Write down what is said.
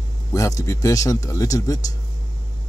We have to be patient a little bit.